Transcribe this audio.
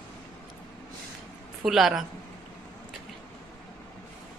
Full आराम।